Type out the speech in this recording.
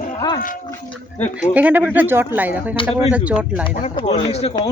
এখানটা পুরো একটা জট লাই দেখো, এখানটা পুরো একটা জট লাই দেখো।